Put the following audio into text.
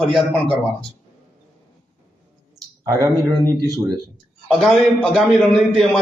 ફરિયાદ પણ કરવાના છે. આગામી રણનીતિ શું રહેશે? આગામી રણનીતિ અમારી.